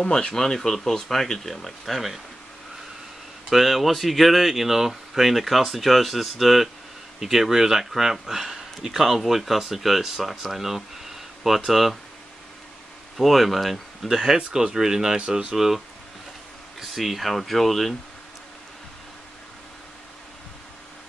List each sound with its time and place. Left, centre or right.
0.0 s speech: left
0.3 s speech: centre
3.4 s speech: centre
13.2 s speech: centre; by 15.4 s right
15.5 s speech: centre
16.8 s speech: centre